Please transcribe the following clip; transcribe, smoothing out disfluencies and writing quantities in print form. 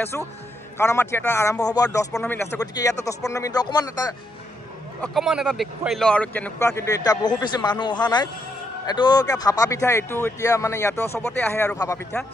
আছোঁ, কাৰণ আমাৰ থিয়েটাৰ আৰম্ভ হ'ব 10-15 মিনিট আছে। গতিকে ইয়াতে 10-15 মিনিট অকণমান এটা দেখুৱাই লওঁ আৰু কেনেকুৱা। কিন্তু এতিয়া বহু বেছি মানুহ অহা নাই। এইটো ভাপা পিঠা, এইটো এতিয়া মানে ইয়াতো চবতে আহে আৰু ভাপা পিঠা।